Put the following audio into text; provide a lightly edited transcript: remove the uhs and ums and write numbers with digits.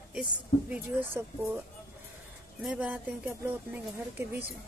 इस वीडियो सबको मैं बनाती हूँ कि आप लोग अपने घर के बीच।